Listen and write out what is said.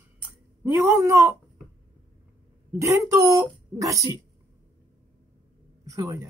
日本の伝統菓子。すごいね。